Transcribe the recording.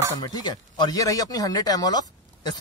में, ठीक है। और ये रही अपनी 100 ml of.